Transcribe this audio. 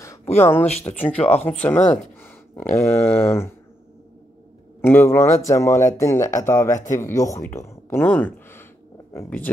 Bu yanlışdır. Çünki Axund Səməd Mövlana Cəmaləddinlə ədavəti yox idi. Bunun bircə.